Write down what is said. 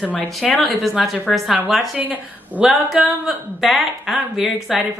To my channel. If it's not your first time watching, welcome back. I'm very excited.